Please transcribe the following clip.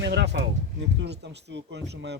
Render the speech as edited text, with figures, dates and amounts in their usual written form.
Rafał. Niektórzy tam z tyłu kończą, mają.